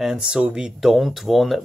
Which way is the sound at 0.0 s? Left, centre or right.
Centre.